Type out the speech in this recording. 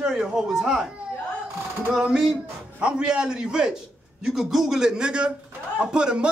Your hoe is hot. You know what I mean? I'm reality rich. You could Google it, nigga. I'm putting money.